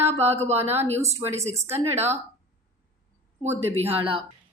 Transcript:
Bagwan, news 26 Kannada, Muddebihal.